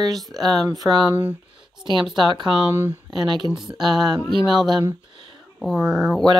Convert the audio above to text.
From stamps.com, and I can email them or whatever.